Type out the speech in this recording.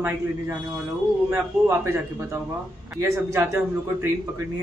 Mic लेने जाने वाला हूँ, वो मैं आपको वहाँ पे जाके बताऊंगा। ये सब जाते हैं, हम लोग को ट्रेन पकड़नी है।